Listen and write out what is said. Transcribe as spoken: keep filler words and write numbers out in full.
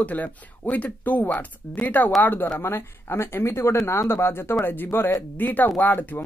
କହୁଥିଲେ with two words, ଦିଟା ward ଦ୍ୱାରା। ମାନେ ଆମେ ଏମିତି ଗୋଟେ ନାଁ ଦେବା ଯେତେବେଳେ ଜୀବରେ ଦିଟା ୱାର୍ଡ ଥିବ।